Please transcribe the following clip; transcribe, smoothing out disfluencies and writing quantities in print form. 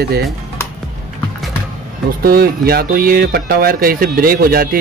लेते हैं दोस्तों। या तो ये पट्टा वायर कहीं से ब्रेक हो जाती है।